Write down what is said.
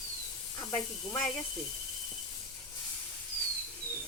আব্বাই কি ঘুমায় গেছে?